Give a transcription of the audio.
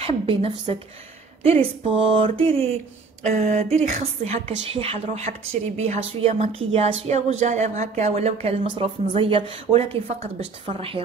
حبي نفسك، ديري sport، ديري خصي هكا شحيحة لروحك تشري بيها شوية مكياج، شوية rouge à lèvres هكا، ولو كان المصروف مزير، ولكن فقط باش تفرحي.